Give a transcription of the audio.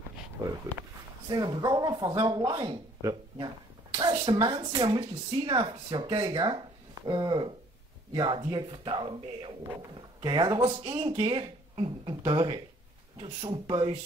Oh ja, goed. Zijn we begonnen of zijn we online? Ja. Ja. Beste mensen, ja, moet je zien even. Ja, kijk hè. Ja, die ik vertellen meer op. Kijk, ja, er was één keer een Turk. Die had zo'n puis.